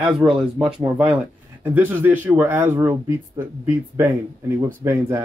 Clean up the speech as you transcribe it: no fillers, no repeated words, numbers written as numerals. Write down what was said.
Azrael is much more violent. And this is the issue where Azrael beats Bane, and he whips Bane's ass.